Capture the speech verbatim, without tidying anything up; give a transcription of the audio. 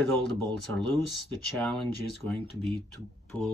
All the bolts are loose. The challenge is going to be to pull